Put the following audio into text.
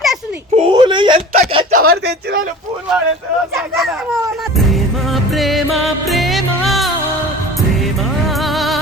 పూలు ఎంత కష్టపడి తెచ్చినాను, పూలు వాడేసావు. ప్రేమ ప్రేమ ప్రేమ ప్రేమ.